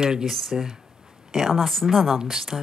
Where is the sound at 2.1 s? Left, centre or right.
Centre.